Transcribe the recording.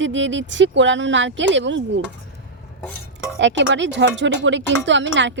দিয়ে দিচ্ছি কোরানো নারকেল এবং গুড়। একেবারে ঝরঝরে করে কিন্তু আমি নারকেল।